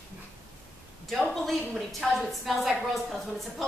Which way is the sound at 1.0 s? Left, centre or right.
Centre.